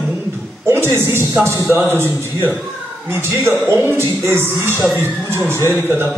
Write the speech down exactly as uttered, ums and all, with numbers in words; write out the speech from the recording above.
Mundo? Onde existe castidade hoje em dia? Me diga onde existe a virtude angélica da